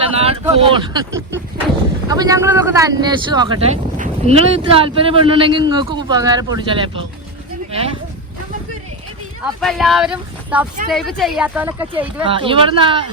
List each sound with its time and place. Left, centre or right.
0.2 s speech: centre
9.4 s speech: centre